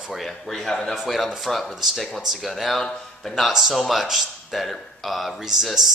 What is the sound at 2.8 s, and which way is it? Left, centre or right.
Speech, centre.